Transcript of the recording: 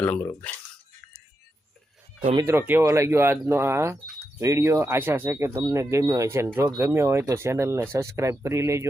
Number ઉપર. તો મિત્રો, કેવો લાગ્યો આજનો આ વિડીયો? આશા છે કે તમને ગમ્યો હશે અને જો ગમ્યો હોય તો ચેનલને સબસ્ક્રાઈબ કરી લેજો.